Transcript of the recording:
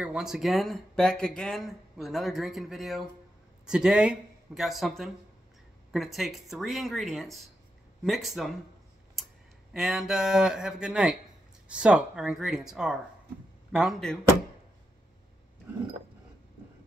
Once again, back again with another drinking video. Today, we got something. We're going to take three ingredients, mix them, and have a good night. So, our ingredients are Mountain Dew,